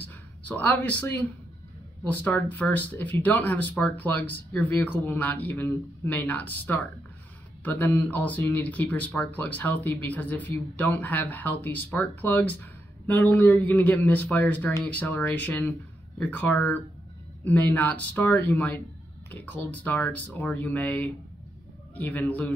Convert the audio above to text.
So obviously, we'll start first. If you don't have spark plugs, your vehicle may not start. But then also you need to keep your spark plugs healthy, because if you don't have healthy spark plugs, not only are you going to get misfires during acceleration, your car may not start, you might get cold starts, or you may even lose.